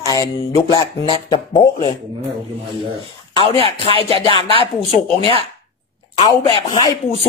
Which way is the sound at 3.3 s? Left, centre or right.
Left.